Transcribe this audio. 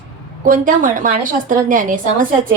कोणत्या मानसशास्त्रज्ञाने समस्याचे